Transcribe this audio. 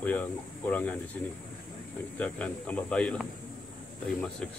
Yang kekurangan di sini. Dan kita akan tambah baiklah dari masa ke.